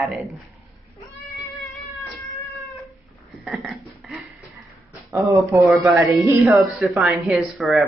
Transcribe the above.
Added. Oh, poor Buddy. He hopes to find his forever.